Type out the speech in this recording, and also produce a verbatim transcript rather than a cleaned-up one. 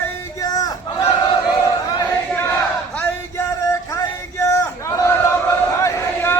ખાઈ ગયા, ખાઈ ગયા રે, ખાઈ ગયા.